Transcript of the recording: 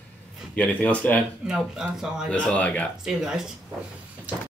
You got anything else to add? Nope, that's all I got. That's all I got. See you guys.